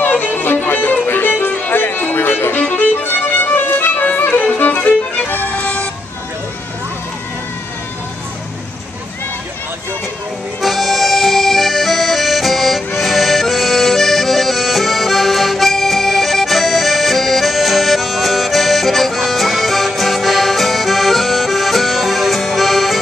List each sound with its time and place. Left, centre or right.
0.0 s music: left
4.3 s violin: left
5.2 s music: left
5.5 s vehicle: left
10.6 s accordion: centre